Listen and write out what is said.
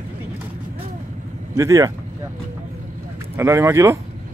GT ya? Ada 5 kilo?